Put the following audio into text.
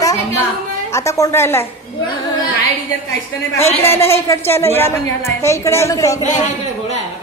आता कोण राहिलाय? हे इकडे आहे ना, हे इकडचे आहे ना, या ना. हे इकडे, इकडे, इकडे.